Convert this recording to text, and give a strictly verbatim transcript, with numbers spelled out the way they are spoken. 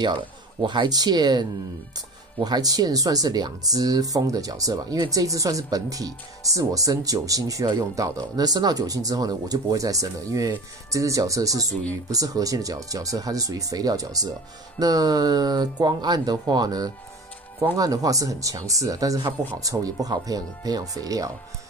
料了。我还欠，我还欠算是两只风的角色吧，因为这一只算是本体，是我升九星需要用到的。那升到九星之后呢，我就不会再升了，因为这只角色是属于不是核心的角角色，它是属于肥料角色。那光暗的话呢，光暗的话是很强势啊，但是它不好抽，也不好培养培养肥料。